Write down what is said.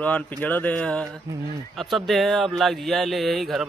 पिंजड़ा दे हैं, अब सब दे हैं, अब लाग जिया ले यही घर।